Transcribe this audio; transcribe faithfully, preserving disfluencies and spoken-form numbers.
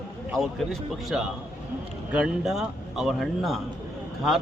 ಅವ್ರ ಕನಿಷ್ಠ ಪಕ್ಷ ಗಂಡ, ಅವರ ಅಣ್ಣ. ಕಾರ್.